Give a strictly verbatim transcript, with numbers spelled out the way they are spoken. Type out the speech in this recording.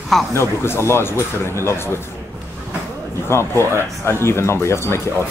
How? No, because Allah is witr and He loves witr. You can't put a, an even number, you have to make it odd.